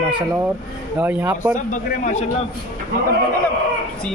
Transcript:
माशाल्लाह। और यहाँ पर सब बकरे माशाल्लाह, मतलब।